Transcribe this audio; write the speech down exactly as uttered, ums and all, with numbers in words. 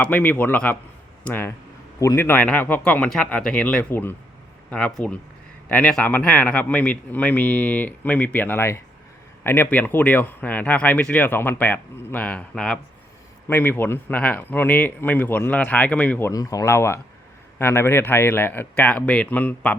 ไม่มีผลหรอกครับนะฝุ่นนิดหน่อยนะครับเพราะกล้องมันชัดอาจจะเห็นเลยฝุ่น นะครับฝุ่น แต่อันเนี้ยสามพันห้านะครับไม่มีไม่มีไม่มีเปลี่ยนอะไร ไอเนี้ยเปลี่ยนคู่เดียวอ่าถ้าใครไม่ซีเรียสสองพันแปดนะครับ ไม่มีผลนะฮะพวกนี้ไม่มีผลแล้วก็ท้ายก็ไม่มีผลของเราอ่ะ อ่าในประเทศไทยแหละกะเบสมันปรับ